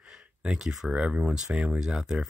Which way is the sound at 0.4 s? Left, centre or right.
Centre.